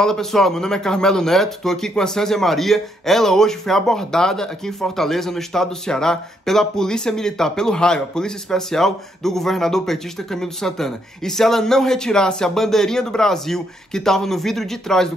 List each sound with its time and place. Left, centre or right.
0.0 s speech: centre